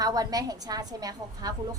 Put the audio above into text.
วันแม่แห่งชาติใช่ไหมคะคุณลูก